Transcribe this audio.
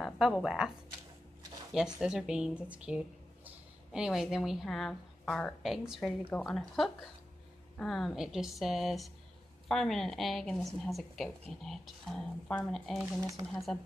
Bubble bath. Yes, those are beans. It's cute. Anyway, then we have our eggs ready to go on a hook. It just says farm and an egg, and this one has a goat in it. Farm and an egg, and this one has a